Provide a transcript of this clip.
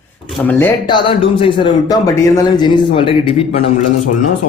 நம்ம லேட்டாக தான் டூம் சைசரை விட்டோம். பட் இருந்தாலும் ஜெனிசிஸ் வால்ட்ரிக்கை டிஃபீட் பண்ண முடியலன்னு சொல்லணும். ஸோ